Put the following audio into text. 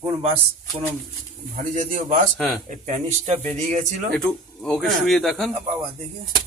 কোন বাস, কোনো ভারী জাতীয় বাস, এই প্যানিসটা বেরিয়ে গেছিল। একটু ওকে শুয়ে দেখান। বাবা দেখি।